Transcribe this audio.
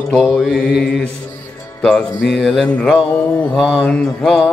Tois taas mielen rauhan.